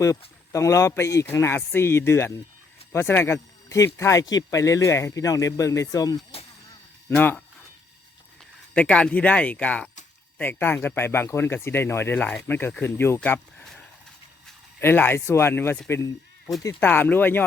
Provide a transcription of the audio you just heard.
ปึ๊บ ต้องรอไปอีกข้างหน้า 4 เดือน เพราะฉะนั้นก็ที่ถ่ายคลิปไปเรื่อยๆ ให้พี่น้องได้เบิ่งได้ชมเนาะ แต่การที่ได้ก็แตกต่างกันไป บางคนก็สิได้น้อยได้หลาย มันก็ขึ้นอยู่กับหลายๆ ส่วน ว่าสิเป็นผู้ติดตามหรือว่ายอด